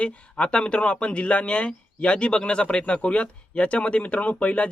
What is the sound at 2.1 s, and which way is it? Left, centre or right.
Speech, left.